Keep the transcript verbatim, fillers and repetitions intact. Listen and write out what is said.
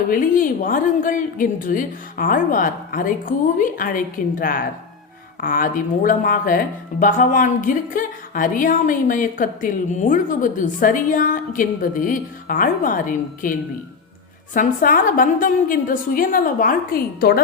வெளியே வாருங்கள் என்று ஆழ்வார் அரைக்கூவி அழைக்கின்றார். ஆதி மூலமாக பகவான் இருக்க அறியாமை மயக்கத்தில் மூழ்குவது சரியா என்பது ஆழ்வாரின் கேள்வி. சம்சார பந்தம் என்ற சுயநல வாழ்க்கை தொடர்.